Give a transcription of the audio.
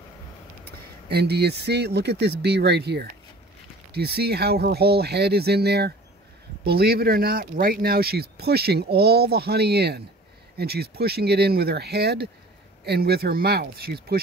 And do you see, look at this bee right here. Do you see how her whole head is in there? Believe it or not, right now she's pushing all the honey in. And she's pushing it in with her head and with her mouth. She's pushing.